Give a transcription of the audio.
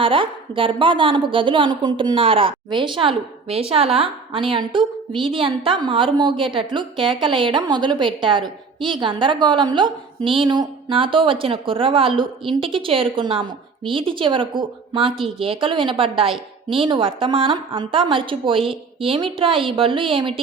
గర్భాధానపు గదులు అనుకుంటున్నారా? వేషాలు వేషాలా అని అంటూ వీధి అంతా మారుమోగేటట్లు కేకలేయడం మొదలుపెట్టారు. ఈ గందరగోళంలో నేను, నాతో వచ్చిన కుర్రవాళ్ళు ఇంటికి చేరుకున్నాము. వీధి చివరకు మాకీ కేకలు వినపడ్డాయి. నేను వర్తమానం అంతా మర్చిపోయి ఏమిట్రా ఈ బళ్ళు ఏమిటి?